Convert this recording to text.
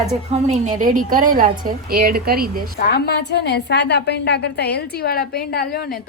જે ખમણીને રેડી કરેલા છે એ એડ કરી દેશ. આમાં છે ને સાદા પેંડા કરતા એલચી વાળા પેંડા લ્યો ને.